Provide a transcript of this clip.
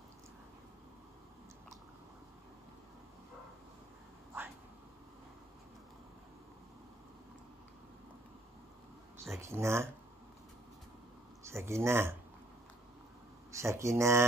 Sakina, Sakina, Sakina.